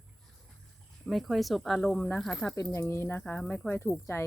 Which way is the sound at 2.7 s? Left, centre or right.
Left.